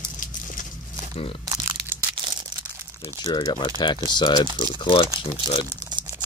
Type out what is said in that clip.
Made sure I got my pack aside for the collection, because I